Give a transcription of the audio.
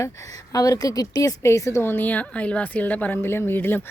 അവർക്ക് കിട്ടിയ സ്പേസ് തോന്നിയ അയൽവാസികളുടെ പറമ്പിലും വീട്ടിലും.